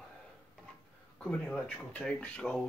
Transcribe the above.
Covered in electrical tape, it's got